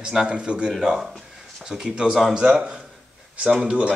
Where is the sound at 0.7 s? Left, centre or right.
Centre.